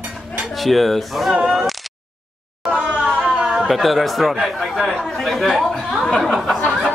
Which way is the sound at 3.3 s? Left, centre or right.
Centre.